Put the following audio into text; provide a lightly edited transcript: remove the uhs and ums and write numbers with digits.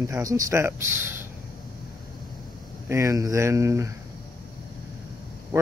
10,000 steps, and then.